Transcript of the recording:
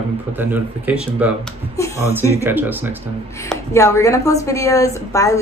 And put that notification bell on so you catch us next time. Yeah, we're gonna post videos bi.